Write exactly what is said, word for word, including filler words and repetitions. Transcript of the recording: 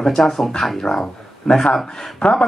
พระเจ้าทรงไถ่เรานะครับพระ